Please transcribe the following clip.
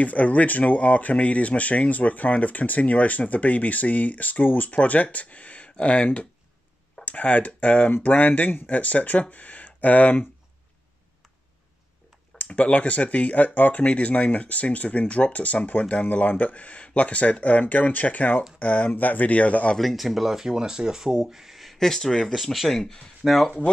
Original Archimedes machines were kind of continuation of the BBC Schools project and had branding, etc. But like I said, the Archimedes name seems to have been dropped at some point down the line. But like I said, go and check out that video that I've linked in below if you want to see a full history of this machine. Now,